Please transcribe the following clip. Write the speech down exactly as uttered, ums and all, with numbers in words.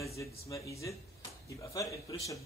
Z اسمها E Z، يبقى فرق ال pressure.